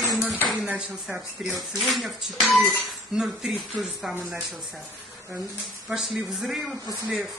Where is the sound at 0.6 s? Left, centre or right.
Centre.